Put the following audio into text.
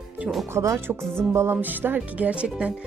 Çünkü o kadar çok zımbalamışlar ki gerçekten.